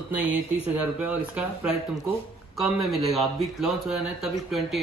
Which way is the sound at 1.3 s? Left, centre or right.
Centre.